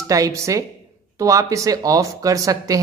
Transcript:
Type से, तो आप इसे ऑफ कर सकते हैं।